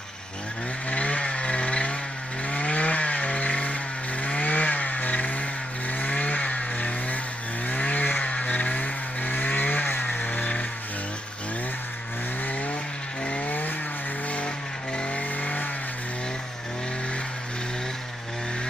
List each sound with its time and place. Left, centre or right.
0.8 s a sound: left
2.5 s vehicle: left
13.2 s vehicle: left
15.0 s vehicle: left